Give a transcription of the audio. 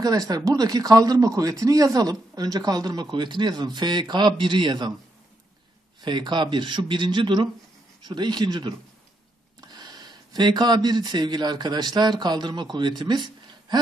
Arkadaşlar buradaki kaldırma kuvvetini yazalım. Önce kaldırma kuvvetini yazalım. FK1'i yazalım. FK1 şu birinci durum, şu da ikinci durum. FK1 sevgili arkadaşlar kaldırma kuvvetimiz.